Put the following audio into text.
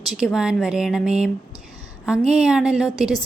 രക്ഷിക്കുവാൻ വരേണമേ. അങ്ങയെയാണല്ലോ.